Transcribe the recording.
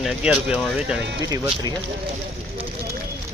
11 રૂપિયામાં વેચાણી છે. બીટી બકરી છે.